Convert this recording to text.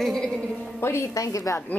What do you think about me?